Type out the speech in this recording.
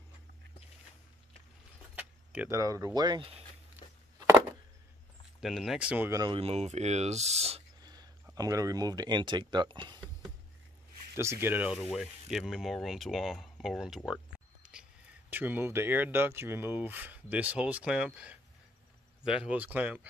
Get that out of the way. Then the next thing we're going to remove is I'm going to remove the intake duct just to get it out of the way, giving me more room to work. To remove the air duct, you remove this hose clamp, that hose clamp,